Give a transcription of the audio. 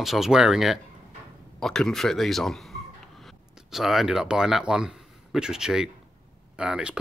Once I was wearing it, I couldn't fit these on. So I ended up buying that one, which was cheap, and it's